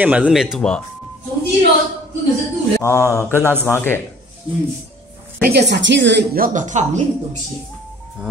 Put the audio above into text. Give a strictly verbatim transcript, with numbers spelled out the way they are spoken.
物事蛮多哦。从地了，搿个是多了。哦，搿那是房间。嗯，那叫啥？其实要到汤面的东西。